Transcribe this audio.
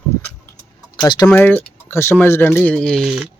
Customized అండి ఇది.